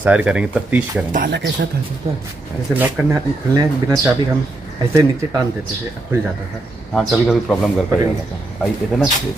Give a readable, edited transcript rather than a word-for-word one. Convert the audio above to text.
सैर करेंगे, तफ्तीश करेंगे। ताला कैसा था जैसे लॉक करना खुलने बिना चाबी हम ऐसे नीचे टान देते थे, खुल जाता था। हाँ, कभी कभी प्रॉब्लम करता रहता था। इतना।